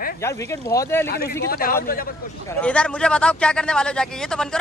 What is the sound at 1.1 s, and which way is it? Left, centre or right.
Speech, left.